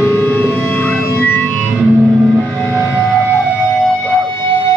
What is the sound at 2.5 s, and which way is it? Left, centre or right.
Music, left.